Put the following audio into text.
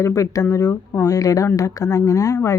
പെട്ടെന്നൊരു ഇലയട ഉണ്ടാക്കുന്നത്. അങ്ങനെ.